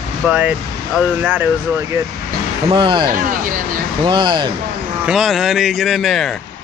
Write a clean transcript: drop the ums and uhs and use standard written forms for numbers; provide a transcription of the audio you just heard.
But other than that, it was really good. Come on. Get in there. Come on. Come on, honey, get in there.